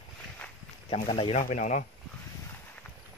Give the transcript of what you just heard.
จำกันได้อยู่เนาะพี่น้องเนาะ